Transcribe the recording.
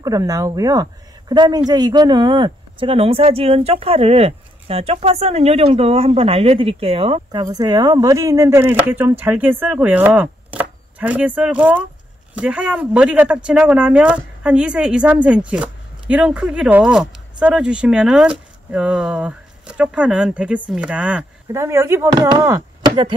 10g 나오고요. 그 다음에 이제 이거는 제가 농사지은 쪽파를, 자, 쪽파 써는 요령도 한번 알려드릴게요. 자, 보세요. 머리 있는 데는 이렇게 좀 잘게 썰고요. 잘게 썰고 이제 하얀 머리가 딱 지나고 나면 한 2, 3cm 이런 크기로 썰어 주시면은 쪽파는 되겠습니다. 그 다음에 여기 보면 이제